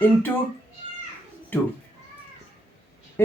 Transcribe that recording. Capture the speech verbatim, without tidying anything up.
Into two.